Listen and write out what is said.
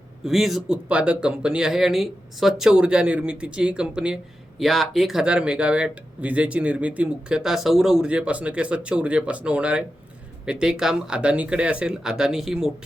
वीज उत्पादक कंपनी आहे आणि स्वच्छ ऊर्जा निर्मितीची ही कंपनी आहे. या 1000 मेगावॅट विजेची निर्मिती मुख्यतः सौर ऊर्जेपासून किंवा स्वच्छ ऊर्जेपासून होणार आहे. ते काम अदानीकडे असेल. अदानी ही मोठी.